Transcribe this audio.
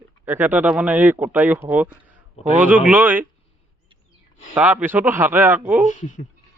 এখেতে তাৰমানে এই কটাৰী সহযোগ লৈ তাৰপিছতো হাতে আকৌ।